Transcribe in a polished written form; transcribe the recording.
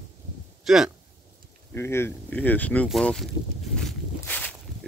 Champ. You hear Snoop walking?